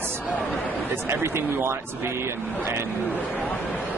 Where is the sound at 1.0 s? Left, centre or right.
Right.